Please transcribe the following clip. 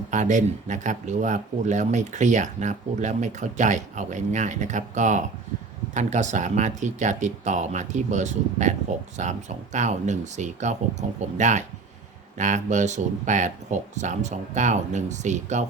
ประเด็นนะครับ หรือว่าพูดแล้วไม่เคลียร์นะพูดแล้วไม่เข้าใจเอาง่ายๆนะครับ ก็ ท่านก็สามารถที่จะติดต่อมาที่เบอร์ 0863291496 ของผมได้ นะเบอร์ 0863291496